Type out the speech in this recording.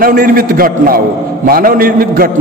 માનવ નિર્મિત ઘટનાઓ. માનવ નિર્મિત ઘટના.